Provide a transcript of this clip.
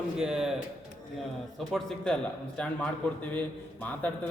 ನಮಗೆ ಸಪೋರ್ಟ್ ಸಿಗ್ತಾ ಇಲ್ಲ. ಒಂದು ಸ್ಟ್ಯಾಂಡ್ ಮಾಡಿಕೊಡ್ತೀವಿ ಮಾತಾಡ್ತಾ.